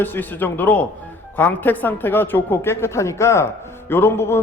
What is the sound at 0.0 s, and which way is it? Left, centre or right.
A man's voice, centre.